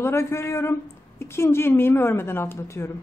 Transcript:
Olarak örüyorum. İkinci ilmeğimi örmeden atlatıyorum.